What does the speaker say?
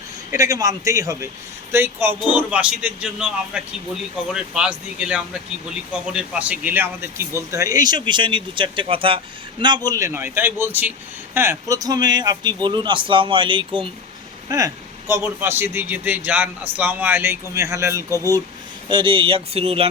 এটাকে মানতেই হবে। তো এই কবরবাসীদের জন্য আমরা কি বলি, কবরের পাশ দিয়ে গেলে আমরা কি বলি, কবরের পাশে গেলে আমাদের কি বলতে হয়, এইসব বিষয় নিয়ে দু চারটে কথা না বললে নয়, তাই বলছি। হ্যাঁ, প্রথমে আপনি বলুন আসসালামু আলাইকুম। হ্যাঁ, কবর পাশে দিয়ে যেতে যান, আসসালামু আলাইকুম হালাল কবর রে ইয়াগফিরুল।